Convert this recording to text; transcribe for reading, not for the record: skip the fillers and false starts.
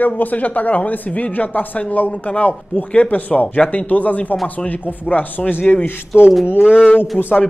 Você já tá gravando esse vídeo, já tá saindo logo no canal. Porque, pessoal, já tem todas as informações de configurações e eu estou louco, sabe